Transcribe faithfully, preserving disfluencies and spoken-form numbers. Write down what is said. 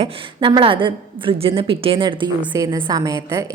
നമ്മളത് ഫ്രിഡ്ജിൽ നിന്ന് പിറ്റേന്ന് എടുത്ത് യൂസ് ചെയ്യുന്ന സമയത്ത്.